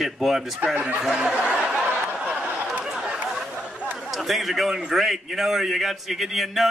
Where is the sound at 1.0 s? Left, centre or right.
Centre.